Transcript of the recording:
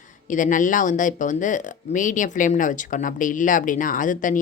இதை நல்லா வந்து இப்போ வந்து மீடியம் ஃப்ளேமில் வச்சுக்கணும். அப்படி இல்லை அப்படின்னா அது தனியாக.